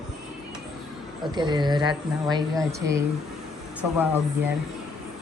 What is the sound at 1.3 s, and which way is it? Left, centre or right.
A woman's voice, centre.